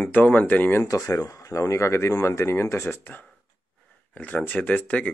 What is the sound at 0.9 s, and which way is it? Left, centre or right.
Speech, left.